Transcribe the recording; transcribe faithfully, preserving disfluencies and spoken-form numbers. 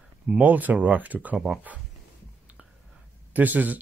molten rock to come up. This is